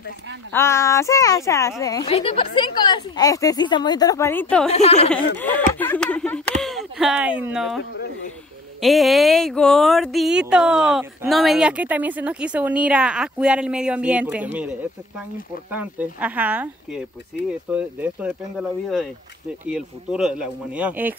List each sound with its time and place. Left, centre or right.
0.5 s a woman's voice: centre
2.0 s a woman's voice: left; by 4.6 s centre
4.6 s speech: left
5.8 s a sound: centre
8.8 s speech: centre